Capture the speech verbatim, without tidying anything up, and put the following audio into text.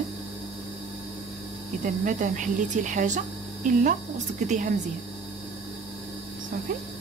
إذا مادام حليتي الحاجة الا وسقديها مزيان صافي.